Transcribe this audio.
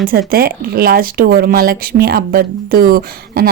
ಅನ್ಸುತ್ತೆ. ಲಾಸ್ಟು ವರಮಹಾಲಕ್ಷ್ಮಿ ಹಬ್ಬದ್ದು.